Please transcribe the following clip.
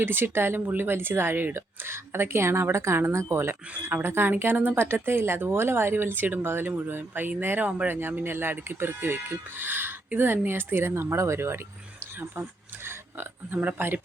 വിരിച്ചിട്ടാലും പുള്ളി വലിച്ച് താഴെ ഇടും. അതൊക്കെയാണ് അവിടെ കാണുന്ന കോലം. അവിടെ കാണിക്കാനൊന്നും പറ്റത്തേ ഇല്ല. അതുപോലെ വാരി വലിച്ചിടും പകൽ മുഴുവൻ. വൈകുന്നേരം ആകുമ്പോഴാണ് ഞാൻ പിന്നെ എല്ലാം അടുക്കി പെറുക്കി വയ്ക്കും. ഇത് തന്നെയാണ് സ്ഥിരം നമ്മുടെ പരിപാടി. അപ്പം നമ്മുടെ പരിപ്പ്.